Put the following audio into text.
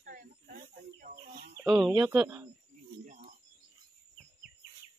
Ừ, vô cơ.